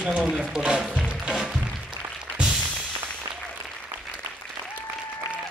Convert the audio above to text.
Шаноўнае спадарства.